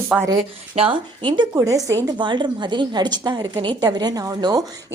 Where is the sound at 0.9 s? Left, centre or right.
Right.